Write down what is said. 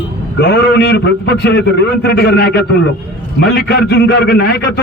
గౌరవనీయులు ప్రతిపక్ష నేత రేవంత్ రెడ్డి గారి నాయకత్వంలో, మల్లికార్జున్ గారి నాయకత్వం.